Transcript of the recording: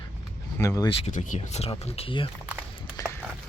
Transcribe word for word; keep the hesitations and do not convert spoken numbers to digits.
Невеличкі такі царапинки є.